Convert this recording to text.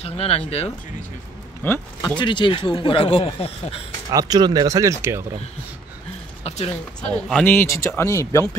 장난 아닌데요? 어? 앞줄이 제일 좋은 거라고. 앞줄은 내가 살려줄게요. 그럼. 앞줄은 살려주시는 아니 진짜 아니 명패.